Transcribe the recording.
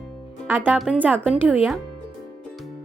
आता आपण झाकण ठेवूया.